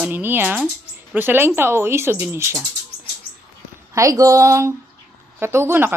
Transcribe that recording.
Ani niya. Pero sa laing tao, isog yun ni siya. Hi, Gong! Katugo na ka.